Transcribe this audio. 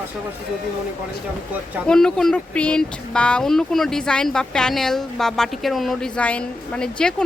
পাশাপাশি যদি মনে করেন যে আমি অন্য কোনো প্রিন্ট বা অন্য কোনো ডিজাইন বা প্যানেল বা বাটিকের অন্য ডিজাইন, মানে যে কোনো।